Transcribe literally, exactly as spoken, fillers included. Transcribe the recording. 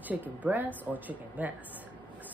Chicken breast or chicken mess?